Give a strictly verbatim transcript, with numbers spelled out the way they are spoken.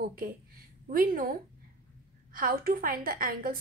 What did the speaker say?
Okay, we know how to find the angles.